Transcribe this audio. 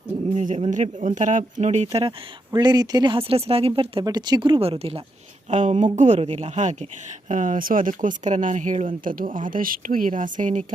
ಅಂದರೆ ಒಂಥರ ನೋಡಿ, ಈ ಥರ ಒಳ್ಳೆ ರೀತಿಯಲ್ಲಿ ಹಸಿರು ಹಸಿರಾಗಿ ಬರ್ತದೆ, ಬಟ್ ಚಿಗುರು ಬರುವುದಿಲ್ಲ, ಮೊಗ್ಗು ಬರುವುದಿಲ್ಲ ಹಾಗೆ. ಸೊ ಅದಕ್ಕೋಸ್ಕರ ನಾನು ಹೇಳುವಂಥದ್ದು, ಆದಷ್ಟು ಈ ರಾಸಾಯನಿಕ.